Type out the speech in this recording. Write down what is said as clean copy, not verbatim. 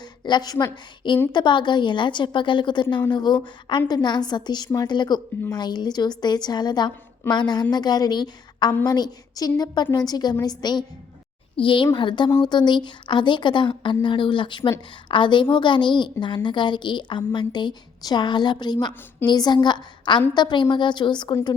లక్ష్మణ్. ఇంత బాగా ఎలా చెప్పగలుగుతున్నావు నువ్వు అంటున్న సతీష్ మాటలకు, మా ఇల్లు చూస్తే చాలదా? మా నాన్నగారిని అమ్మని చిన్నప్పటి నుంచి గమనిస్తే ఏం అర్థమవుతుంది అదే కదా అన్నాడు లక్ష్మణ్. అదేమో కానీ నాన్నగారికి అమ్మంటే చాలా ప్రేమ. నిజంగా అంత ప్రేమగా చూసుకుంటున్న.